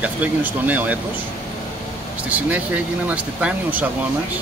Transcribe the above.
Και αυτό έγινε στο νέο έτος. Στη συνέχεια έγινε ένας τιτάνιος αγώνας.